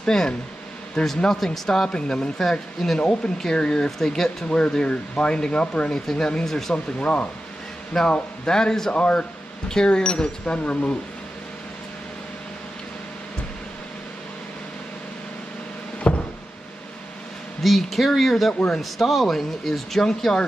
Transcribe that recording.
Spin, there's nothing stopping them. In fact, in an open carrier, if they get to where they're binding up or anything, that means there's something wrong. Now, that is our carrier that's been removed. The carrier that we're installing is Junkyard.